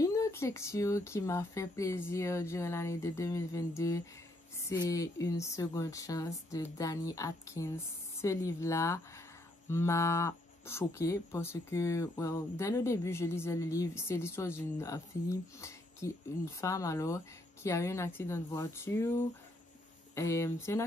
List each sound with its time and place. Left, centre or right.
0.0 s cattle: centre